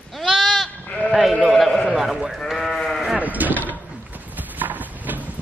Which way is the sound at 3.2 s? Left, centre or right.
Right.